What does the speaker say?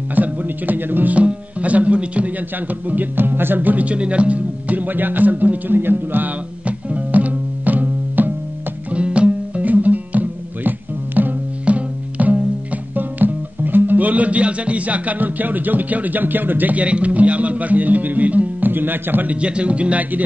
Hasan bonni conndi ñande Wuro Soogi. Hasan bonni conndi ñande Cankon Ɓoggel. Hasan bonni conndi ñande Dirmboƴa. Hasan bonni conndi ñande Dulo Awa. Koy. Ɗo noddi Alsan Isa Kan noon, kewɗo jawdi, kewɗo jam, kewɗo deƴƴere. Wiyama albarka ñande Libreville. 80,000, 2000.